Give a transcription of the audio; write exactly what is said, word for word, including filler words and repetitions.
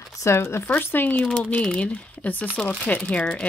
So the first thing you will need is this little kit here.